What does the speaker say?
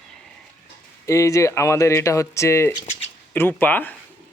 এই যে আমাদের এটা হচ্ছে রূপা।